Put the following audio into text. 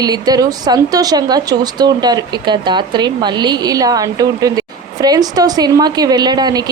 వీళ్ళిద్దరూ సంతోషంగా చూస్తూ ఉంటారు. ఇక దాత్రి మళ్ళీ ఇలా అంటూ ఉంటుంది, ఫ్రెండ్స్తో సినిమాకి వెళ్ళడానికి.